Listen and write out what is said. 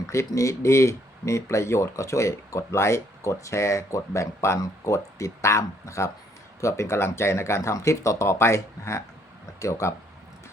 คลิปนี้ดีมีประโยชน์ก็ช่วยกดไลค์กดแชร์ กดแบ่งปัน กดติดตามนะครับ เพื่อเป็นกำลังใจในการทำคลิปต่อๆไปนะฮะเกี่ยวกับ